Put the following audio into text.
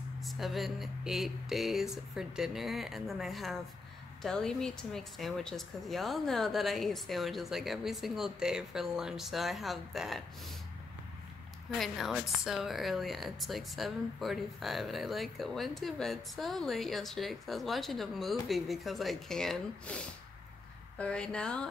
7-8 days for dinner, and then I have deli meat to make sandwiches because y'all know that I eat sandwiches like every single day for lunch, so I have that. Right now it's so early, it's like 7:45, and I like went to bed so late yesterday because I was watching a movie because I can. But right now